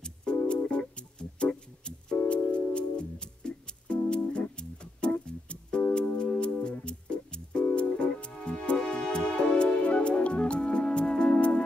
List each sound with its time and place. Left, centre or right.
0.0 s music: left
0.5 s music: left
2.1 s music: left
8.8 s music: left